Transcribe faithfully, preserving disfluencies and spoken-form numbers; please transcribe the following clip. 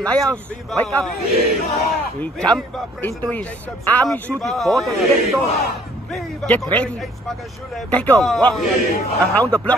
Lions, wake up. He jumped into his army suit, he bought a petrol. Get ready. Take a walk around the block.